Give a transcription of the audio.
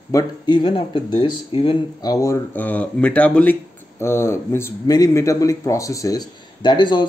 But even after this, even our metabolic means many metabolic processes, that is also.